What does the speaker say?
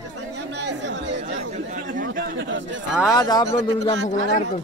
आज आप लोग दुर्गा।